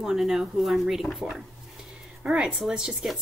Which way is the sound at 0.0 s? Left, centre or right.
Centre.